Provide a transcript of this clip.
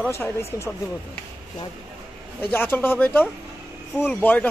শাড়িটা স্ক্রিনশট দিব তো। এই যে আঁচলটা হবে এটা, ফুল বডিটা।